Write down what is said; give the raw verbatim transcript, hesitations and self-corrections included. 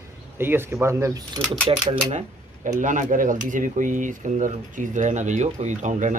सही है। उसके बाद हमने इसको चेक कर लेना है, अल्लाह ना करे गलती से भी कोई इसके अंदर चीज़ रह ना गई हो, कोई राउंड रह ना।